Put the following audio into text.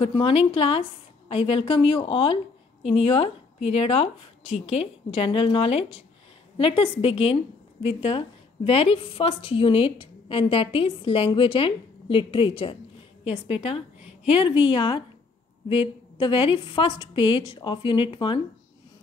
Good morning, class. I welcome you all in your period of GK, General Knowledge. Let us begin with the very first unit, and that is language and literature. Yes, beta, here we are with the very first page of unit 1.